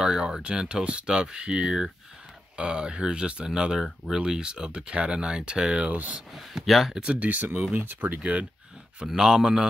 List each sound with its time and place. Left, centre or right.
0.0 s a man's voice: right
5.9 s speech: right
6.3 s speech: centre
7.2 s speech: right
7.7 s speech: right
8.2 s speech: right
9.0 s a man's voice: centre